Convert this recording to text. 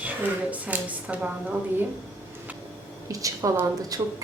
Şöyle servis tabağına alayım. İçi falan da çok